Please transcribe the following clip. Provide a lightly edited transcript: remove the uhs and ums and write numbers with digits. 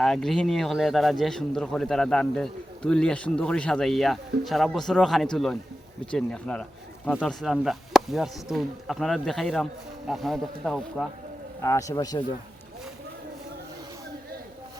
গৃহিণী হলে তারা যে সুন্দর করে তারা ধান তুলিয়া সুন্দর করে সাজাইয়া সারা বছরও খানি তুলন, বুঝছেন নি আপনারা? আপনারা তো আমরা ভিউয়ার্স, তো আপনারা দেখাইরাম, আপনারা দেখতে থাকুক আশেপাশে।